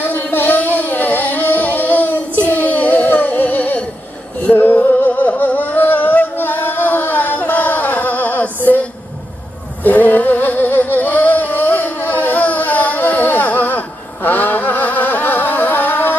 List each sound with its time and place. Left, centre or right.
0.0 s music: left
9.8 s music: left